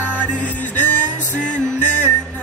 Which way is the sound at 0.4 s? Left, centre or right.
Centre.